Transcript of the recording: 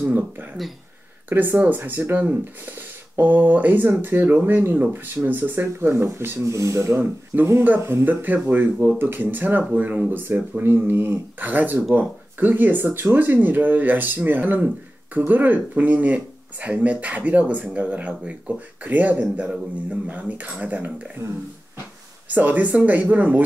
높아요. 네. 그래서 사실은 에이전트의 로맨이 높으시면서 셀프가 높으신 분들은 누군가 번듯해 보이고 또 괜찮아 보이는 곳에 본인이 가가지고 거기에서 주어진 일을 열심히 하는 그거를 본인의 삶의 답이라고 생각을 하고 있고 그래야 된다라고 믿는 마음이 강하다는 거예요. 그래서 어디선가 이분을